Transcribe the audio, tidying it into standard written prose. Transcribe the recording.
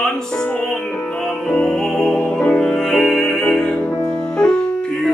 Canzon d'amore.